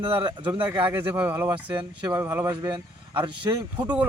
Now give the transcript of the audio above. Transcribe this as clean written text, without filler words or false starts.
জমিদারকে আগে যেভাবে ভালোবাসছেন সেভাবে ভালোবাসবেন। আর সেই ফটোগুলো।